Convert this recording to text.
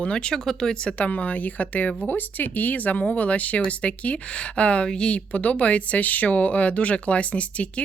Готується там їхати в гості, і замовила ще ось такі. Їй подобається, що дуже класні стійки.